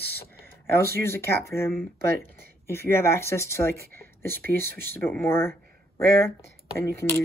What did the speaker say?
I also use a cap for him, but if you have access to like this piece, which is a bit more rare, then you can use.